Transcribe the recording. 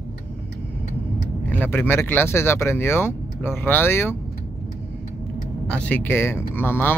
En la primera clase ya aprendió los radios. Así que mamá.